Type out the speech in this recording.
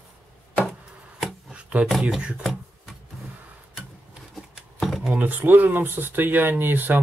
Штативчик. Он и в сложенном состоянии, сам.